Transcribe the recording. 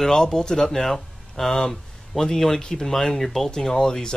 It all bolted up now. One thing you want to keep in mind when you're bolting all of these